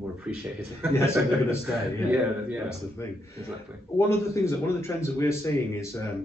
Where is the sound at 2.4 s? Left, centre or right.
Centre.